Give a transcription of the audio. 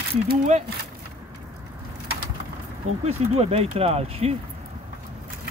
Con questi due bei tralci.